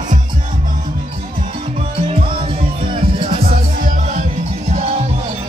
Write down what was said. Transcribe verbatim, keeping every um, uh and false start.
Asase.